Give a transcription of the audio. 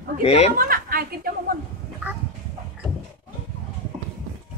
គីម ចូលមកមុនអាយគីមចូលមកមុន។